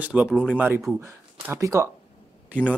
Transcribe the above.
25.000. Tapi kok Dino.